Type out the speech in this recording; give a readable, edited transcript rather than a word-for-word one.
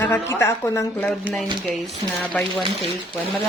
Nakakita ako ng Cloud9, guys, na buy one take one.